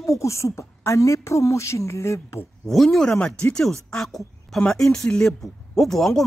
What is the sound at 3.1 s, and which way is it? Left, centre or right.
Speech, centre.